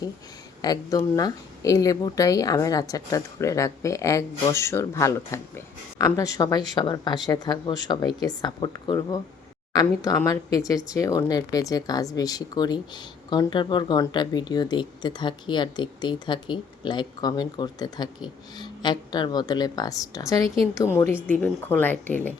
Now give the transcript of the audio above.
একদম না। এই লেবুটাই আমের আচারটা ধরে রাখবে, এক বছর ভালো থাকবে। আমরা সবাই সবার পাশে থাকবো, সবাইকে সাপোর্ট করব। আমি তো আমার পেজের চেয়ে অন্যের পেজে কাজ বেশি করি, ঘন্টার পর ঘন্টা ভিডিও দেখতে থাকি আর দেখতেই থাকি, লাইক কমেন্ট করতে থাকি, একটার বদলে পাঁচটা। আচারে কিন্তু মরিচ দিবেন খোলায় টেলে।